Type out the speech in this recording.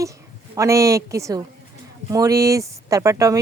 অনেক কিছু, মরিচ, তারপর টমেটো।